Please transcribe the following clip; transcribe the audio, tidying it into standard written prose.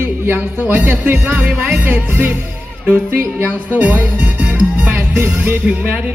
ยังสวย 70นะมีไหม70ดูสิยังสวย 80 มีถึงแม้ที่